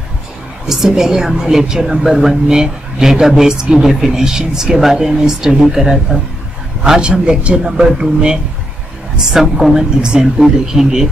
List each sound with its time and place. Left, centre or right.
0.7 s speech: centre